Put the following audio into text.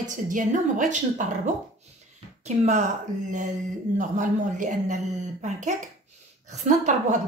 ديالنا ما بغيتش نطربو كما normalement، لأن البانكيك خصنا نطربو هاد.